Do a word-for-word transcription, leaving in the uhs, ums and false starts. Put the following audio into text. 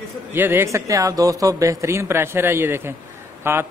ये देख सकते हैं आप दोस्तों, बेहतरीन प्रेशर है। ये देखें हाथ।